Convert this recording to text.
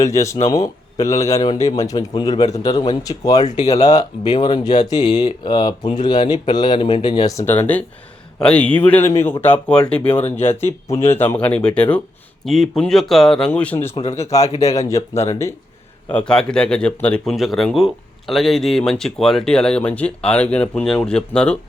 చేస్తున్నాము. పిల్లలు కానివ్వండి, మంచి మంచి పుంజులు పెడుతుంటారు. మంచి క్వాలిటీ గల భీమవరం జాతి పుంజులు కానీ పిల్లలు కానీ మెయింటైన్ చేస్తుంటారండి. అలాగే ఈ వీడియోలో మీకు ఒక టాప్ క్వాలిటీ భీమవరం జాతి పుంజుని అమ్మకానికి పెట్టారు. ఈ పుంజు యొక్క రంగు విషయం తీసుకుంటే కనుక కాకిడేగ అని చెప్తున్నారండి. కాకిడేగ చెప్తున్నారు ఈ పుంజు యొక్క రంగు. అలాగే ఇది మంచి క్వాలిటీ, అలాగే మంచి ఆరోగ్యమైన పుంజు అని కూడా చెప్తున్నారు.